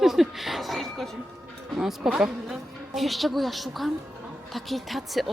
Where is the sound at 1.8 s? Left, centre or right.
Centre.